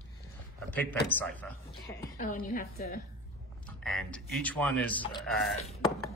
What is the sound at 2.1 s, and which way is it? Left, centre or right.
Speech, left.